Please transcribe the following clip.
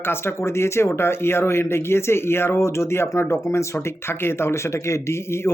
কাজটা করে দিয়েছে, ওটা ইআরও এন্ডে গিয়েছে। ইআরও যদি আপনার ডকুমেন্টস সঠিক থাকে তাহলে সেটাকে ডিইও।